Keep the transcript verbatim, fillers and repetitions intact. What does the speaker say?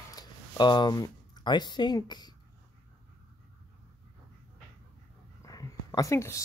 Um, I think, I think